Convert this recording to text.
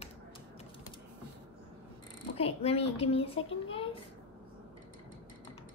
Okay, give me a second, guys.